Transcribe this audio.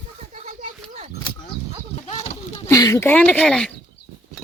काय आणलं खायला?